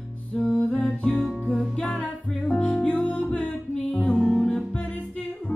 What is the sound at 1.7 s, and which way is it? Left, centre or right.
Music, centre.